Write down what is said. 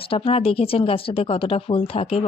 আপনারা দেখেছেন গাছটাতে কতটা ফুল থাকে।